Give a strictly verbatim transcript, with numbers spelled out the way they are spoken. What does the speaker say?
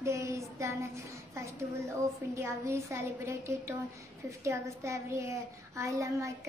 Day is the national festival of India. We celebrate it on fifth August every year. I love my.